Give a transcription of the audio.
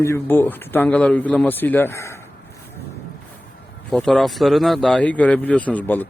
Gibi bu tutangalar uygulamasıyla fotoğraflarına dahi görebiliyorsunuz balık.